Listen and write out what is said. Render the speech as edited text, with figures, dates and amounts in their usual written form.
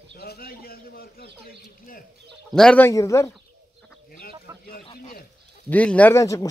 Sağdan geldim, arka üstüne girdiler. Nereden girdiler? Genel kapıyı açtım ya. Değil, nereden çıkmış?